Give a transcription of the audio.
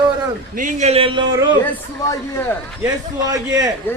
நீங்கள் எல்லோரும் இயேசுவாகிய இயேசுவாகிய.